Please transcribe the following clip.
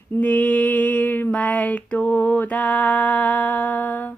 늘 맑도다.